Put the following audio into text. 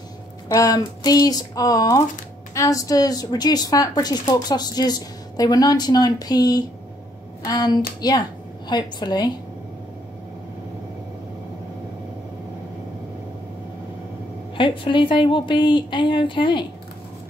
These are Asda's reduced fat British pork sausages. They were 99p, and yeah, hopefully they will be a-okay.